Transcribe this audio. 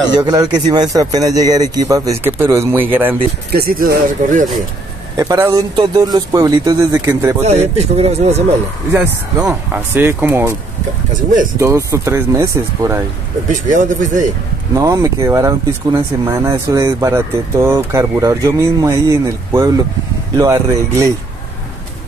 Y yo claro que sí, maestro, apenas llegué a Arequipa, pues es que Perú es muy grande. ¿Qué sitio has recorrido aquí? He parado en todos los pueblitos desde que entré. En Pisco creo hace una semana. No, hace como casi un mes. 2 o 3 meses por ahí. ¿En Pisco? ¿Ya dónde fuiste ahí? No, me quedé varado en Pisco una semana, eso le desbaraté todo, carburador. Yo mismo ahí en el pueblo lo arreglé.